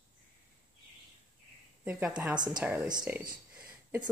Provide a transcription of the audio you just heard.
They've got the house entirely staged. It's